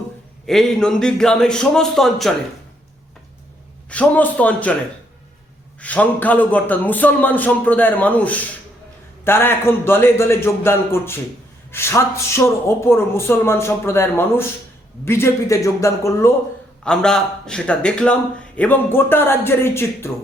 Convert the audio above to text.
এই নন্দীগ্রামের সমস্ত অঞ্চলের সংখ্যালঘু অর্থাৎ মুসলমান সম্প্রদায়ের মানুষ তারা এখন দলে দলে যোগদান করছে। 700-র ওপর মুসলমান সম্প্রদায়ের মানুষ বিজেপিতে যোগদান করলো, আমরা সেটা দেখলাম। এবং গোটা রাজ্যের এই চিত্র।